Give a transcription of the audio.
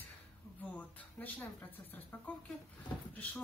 Вот, начинаем процесс распаковки. Пришло